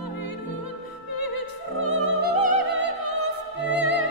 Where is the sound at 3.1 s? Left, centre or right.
Left.